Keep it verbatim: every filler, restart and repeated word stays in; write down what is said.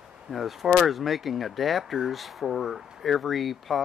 Now, as far as making adapters for every